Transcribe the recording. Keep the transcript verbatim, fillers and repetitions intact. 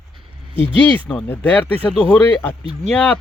І дійсно, не дертися до гори, а підняти.